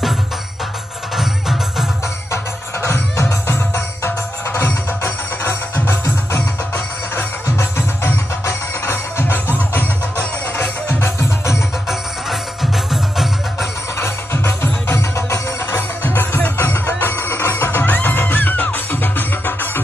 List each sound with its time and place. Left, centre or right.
1.1 s music: centre
2.3 s music: left
7.4 s music: left
11.9 s music: centre
13.9 s music: left
16.0 s music: left